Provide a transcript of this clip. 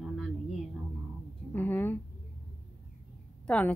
Tau.